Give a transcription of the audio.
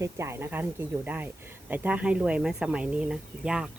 ช้จ่ายนะคะถึงจะอยู่ได้ แต่ถ้าให้รวยไหมสมัยนี้นะยาก